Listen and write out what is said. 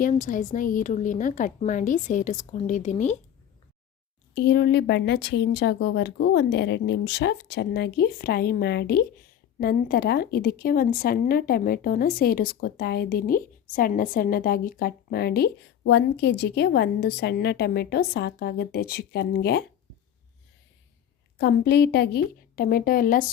Medium ಸೈಜ್ನ ಈರುಳ್ಳಿನ cut ಮಾಡಿ ಸೇರಿಸ್ಕೊಂಡಿದ್ದೀನಿ. ಈರುಳ್ಳಿ ಬಣ್ಣ ಚೇಂಜ್ ಆಗೋವರೆಗೂ ಒಂದೆರಡು ನಿಮಿಷ ಚೆನ್ನಾಗಿ ಫ್ರೈ ಮಾಡಿ ನಂತರ ಇದಕ್ಕೆ ಒಂದು ಸಣ್ಣ ಟೊಮೆಟೊನ ಸೇರಿಸ್ಕೊತಾ ಇದ್ದೀನಿ. ಸಣ್ಣ ಸಣ್ಣದಾಗಿ ಕಟ್ ಮಾಡಿ 1 ಕೆಜಿಗೆ ಒಂದು ಸಣ್ಣ ಟೊಮೆಟೊ ಸಾಕಾಗುತ್ತೆ ಚಿಕನ್ಗೆ. ಕಂಪ್ಲೀಟಾಗಿ ಟೊಮೆಟೊ ಎಲ್ಲ.